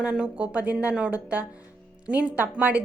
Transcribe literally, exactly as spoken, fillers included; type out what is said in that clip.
ಅವನನ್ನು ಕೋಪದಿಂದ ನೋಡುತ್ತಾ, ನೀನು ತಪ್ಪು ಮಾಡಿದ್ದೆ.